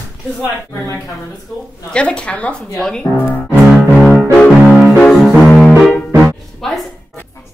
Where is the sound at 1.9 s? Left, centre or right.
Centre.